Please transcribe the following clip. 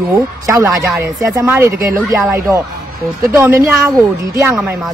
ကိုရောက်လာကြတယ်။ဆရာဆရာမတွေတကယ်လုပ်ပြလိုက်တော့ ဟိုတော်တော်များများကိုဒီ105မိုင်မှာ